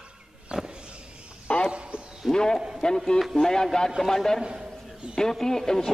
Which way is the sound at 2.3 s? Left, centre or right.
Left.